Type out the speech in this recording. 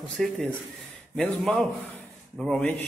Com certeza. Menos mal. Normalmente.